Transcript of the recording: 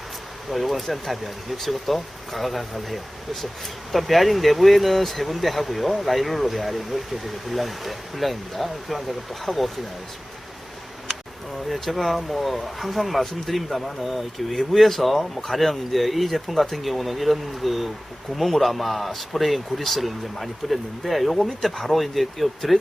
요건 센터 베어링 역시 이것도 가갈가갈해요. 그래서 일단 베어링 내부에는 세 군데 하고요. 라이롤러 베어링 이렇게 이제 불량입니다. 교환 작업도 하고 진행하겠습니다. 예, 제가 뭐 항상 말씀드립니다만은 이렇게 외부에서 뭐 가령 이제 이 제품 같은 경우는 이런 그 구멍으로 아마 spraying 구리스를 이제 많이 뿌렸는데 요거 밑에 바로 이제 요